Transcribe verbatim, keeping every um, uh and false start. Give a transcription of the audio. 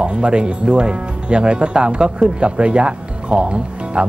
ของมะเร็งอีกด้วย อย่างไรก็ตามก็ขึ้นกับระยะของ